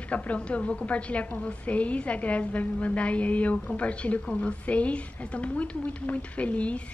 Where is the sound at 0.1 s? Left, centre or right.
Left.